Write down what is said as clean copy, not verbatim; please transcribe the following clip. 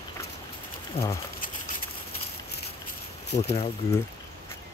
Working out good.